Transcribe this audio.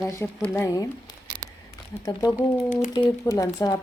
असे फुलं आहे. आता बघू ते फुलांचा.